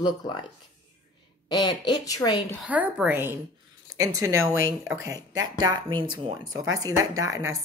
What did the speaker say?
Look like. And it trained her brain into knowing, okay, that dot means one. So if I see that dot and I